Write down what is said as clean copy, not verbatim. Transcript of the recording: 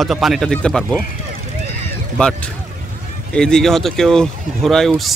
হয়তো পানিটা দেখতে পারবো, বাট এইদিকে হয়তো কেউ ঘোড়ায় উঠছে।